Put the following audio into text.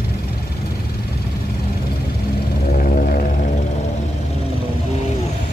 Ini menunggu.